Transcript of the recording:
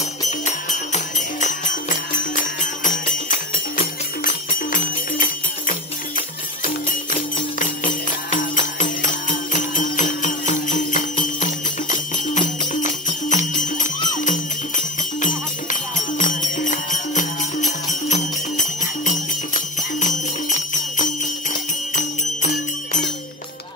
(no speech)